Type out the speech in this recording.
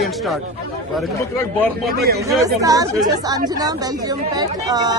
Start. नमस्कार, बह Anjana Belgium पे।